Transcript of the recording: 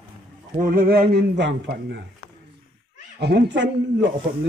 Kho le veng in vangphatna ahung chan lo khop.